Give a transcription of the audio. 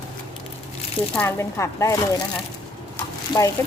คือทานเป็นผักได้เลยนะคะ ใบก็